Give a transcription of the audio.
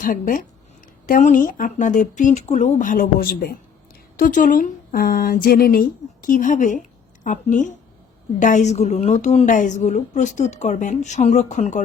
থাকবে, তেমনি আপনাদের প্রিন্টগুলোও ভালো বসবে। তো চলুন জেনে নেই কিভাবে আপনি ডাইসগুলো, নতুন ডাইসগুলো প্রস্তুত করবেন, সংরক্ষণ করবেন।